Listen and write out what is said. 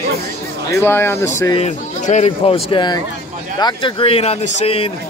Eli on the scene, Trading Post gang, Dr. Green on the scene.